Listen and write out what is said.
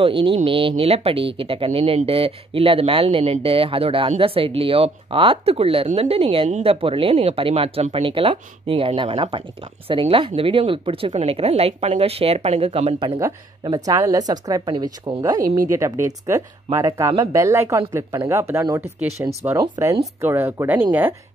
இனிமே நிலப்படி கிட்டக்க நின்றுண்டு, இல்லை அது மேலே நின்றுண்டு, அதோட அந்த சைட்லேயோ ஆற்றுக்குள்ளே இருந்துட்டு நீங்கள் எந்த பொருளையும் நீங்கள் பரிமாற்றம் பண்ணிக்கலாம். நீங்கள் என்ன வேணால் பண்ணிக்கலாம். சரிங்களா? இந்த வீடியோ உங்களுக்கு பிடிச்சிருக்குன்னு நினைக்கிறேன். லைக் பண்ணுங்கள், ஷேர் பண்ணுங்கள், கமெண்ட் பண்ணுங்கள். நம்ம சேனலை சப்ஸ்கிரைப் பண்ணி வச்சுக்கோங்க. இம்மீடியட் அப்டேட்ஸ்க்கு மறக்காமல் bell icon click பண்ணுங்கள். அப்போ தான் நோட்டிஃபிகேஷன்ஸ் வரும். ஃப்ரெண்ட்ஸ் கூட நீங்கள்